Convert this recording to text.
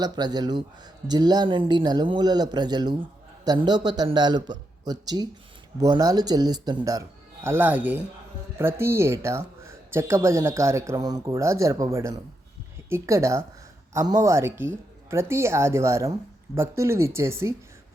ప్రజలు, జిల్లా నుండి నలుమూలల ప్రజలు తండోపతండాలు వచ్చి బోనాలు చెల్లిస్తుంటారు. అలాగే ప్రతి ఏటా చెక్క భజన కార్యక్రమం కూడా జరపబడును. ఇక్కడ అమ్మవారికి ప్రతి ఆదివారం భక్తులు విచ్చేసి.